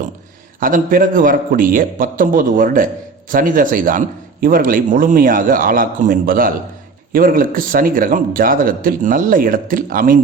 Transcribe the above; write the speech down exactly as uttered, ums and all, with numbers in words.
அதன் பிறகு வரக்கூடிய பத்தொன்பது வருட சனி தசைதான் இவர்களை முழுமையாக ஆளாக்கும் என்பதால் இவர்களுக்கு சனி கிரகம் ஜாதகத்தில் நல்ல இடத்தில் அமைந்து.